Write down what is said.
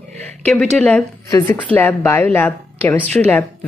Computer lab, physics lab, bio lab, chemistry lab,